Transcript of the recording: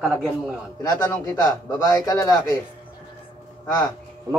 Kalagyan mo ngayon. Tinatanong kita, babae ka, lalaki? Ha?